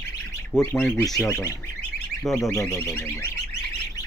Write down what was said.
Вот мои гусята. Да.